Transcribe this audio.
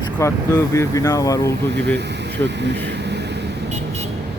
Üç katlı bir bina var, olduğu gibi çökmüş.